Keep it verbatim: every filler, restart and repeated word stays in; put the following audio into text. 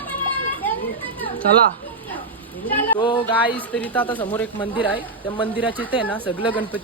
चला. तो गाईस, तर इथं आता समोर एक मंदिर आहे. त्या मंदिराच्या इथे आहे ना सगळं गणपती.